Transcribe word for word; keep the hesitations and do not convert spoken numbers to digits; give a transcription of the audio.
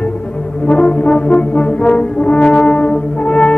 (no speech)